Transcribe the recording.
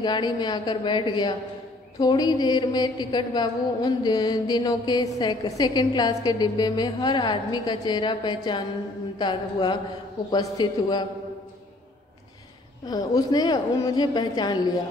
गाड़ी में आकर बैठ गया। थोड़ी देर में टिकट बाबू उन दिनों के सेकंड क्लास के डिब्बे में हर आदमी का चेहरा पहचानता हुआ उपस्थित हुआ। उसने मुझे पहचान लिया।